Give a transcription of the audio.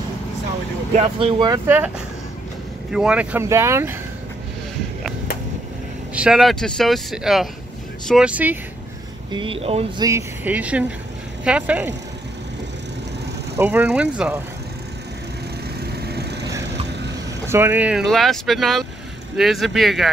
Definitely worth it. If you want to come down. Shout out to Sourcey. He owns the Asian Cafe over in Winslow. So, and last but not least, there's a beer garden.